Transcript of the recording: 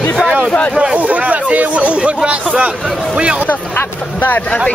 We're all hood rats here, we're all hood rats. We are just act bad as they.